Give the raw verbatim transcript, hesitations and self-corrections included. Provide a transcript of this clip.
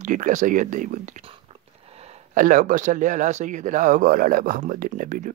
का सैयद नईमुद्दीन। अल्लाहुम्मा सल्ली अला सय्यिदिना व मौलाना मुहम्मदिन नबी।